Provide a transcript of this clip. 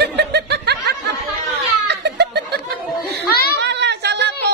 Malah salah.